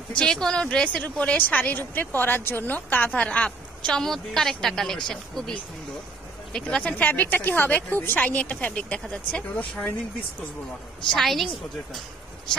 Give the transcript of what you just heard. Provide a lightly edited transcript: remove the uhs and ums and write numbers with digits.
যে কোনো ড্রেসের উপরে, শাড়ির উপরে পরার জন্য কাভার আপ, চমৎকার একটা কালেকশন, খুবই সুন্দর। দেখতে পাচ্ছেন ফ্যাব্রিকটা কি হবে, খুব শাইনি একটা ফ্যাব্রিক দেখা যাচ্ছে। এটা হলো শাইনিং বিসকস বলা হয়। শাইনিং। যেটা।